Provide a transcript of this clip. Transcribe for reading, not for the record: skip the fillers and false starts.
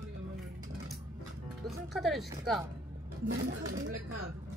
무슨 카드를 줄까? 블랙 카드.